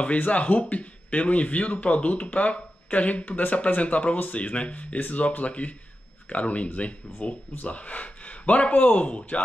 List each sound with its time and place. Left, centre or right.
0.0 s speech: left